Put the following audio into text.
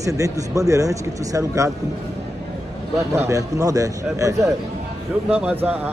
Descendente dos bandeirantes que trouxeram o gado pro Nordeste. Pro Nordeste. É, pois é. Não, mas